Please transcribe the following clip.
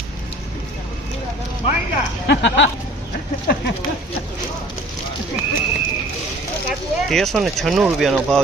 1396 રૂપિયાનો ભાવ.